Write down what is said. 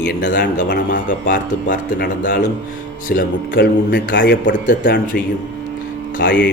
என்னதான் கவனமாக பார்த்து பார்த்து நடந்தாலும் சில முட்கள் உன்னை காயப்படுத்தத்தான் செய்யும். காய.